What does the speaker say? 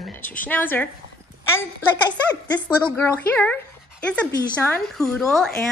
Miniature Schnauzer. And like I said, this little girl here is a Bichon Poodle.